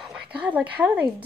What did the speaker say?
Oh my god, like how do they